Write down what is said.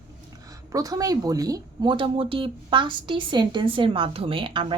প্রথমেই বলি, মোটামুটি 5টি সেন্টেন্সের মাধ্যমে আমরা